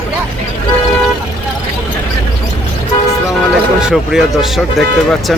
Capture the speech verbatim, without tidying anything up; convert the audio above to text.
আসসালামু আলাইকুম সুপ্রিয় দর্শক, দেখতে পাচ্ছেন।